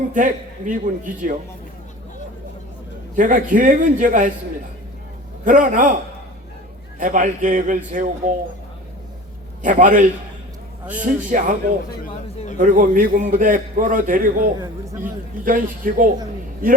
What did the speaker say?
평택 미군 기지요. 제가 계획은 제가 했습니다. 그러나 개발 계획을 세우고 개발을 실시하고 그리고 미군 부대 끌어들이고 이전시키고.